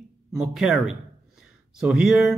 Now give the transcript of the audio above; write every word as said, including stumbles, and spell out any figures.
Mokary. So here.